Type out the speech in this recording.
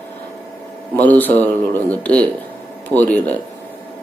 மருது சகோதரர்களோடு வந்துட்டு போரிடுறார்.